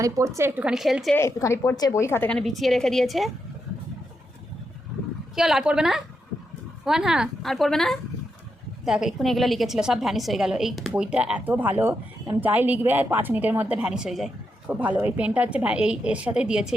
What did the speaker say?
পড়ছে, একটুখানি খেলছে, একটুখানি পড়ছে, বই খাতা এখানে বিছিয়ে রেখে দিয়েছে। কী হলো, আর পড়বে না? ওয়ান হ্যাঁ, আর পড়বে না? দেখো এক্ষুনি এগুলো লিখেছিল, সব ভ্যানিশ হয়ে গেল। এই বইটা এত ভালো, যাই লিখবে 5 মিনিটের মধ্যে ভ্যানিশ হয়ে যায়, খুব ভালো। এই পেনটা হচ্ছে এই এর সাথেই দিয়েছে।